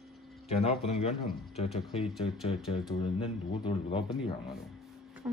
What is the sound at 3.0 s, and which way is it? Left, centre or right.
A man's voice, centre.